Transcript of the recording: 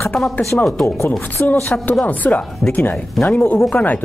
固まってしまうと、この普通のシャットダウンすらできない、何も動かない。